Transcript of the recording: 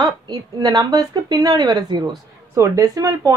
இந்த நம்பர்ஸ்க்கு பின்னாடி வர zeros. So decimal.